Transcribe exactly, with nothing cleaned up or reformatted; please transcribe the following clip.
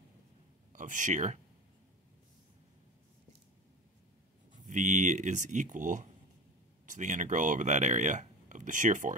of shear, V is equal to the integral over that area of the shear force.